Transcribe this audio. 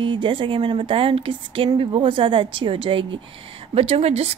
जैसा कि मैंने बताया, उनकी स्किन भी बहुत ज़्यादा अच्छी हो जाएगी। बच्चों का जो।